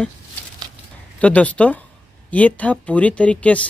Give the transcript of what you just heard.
तो दोस्तों ये था पूरी तरीके से।